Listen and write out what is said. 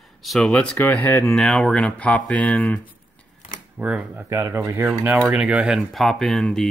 So let's go ahead and now we're gonna pop in, where I've got it over here. Now we're gonna go ahead and pop in the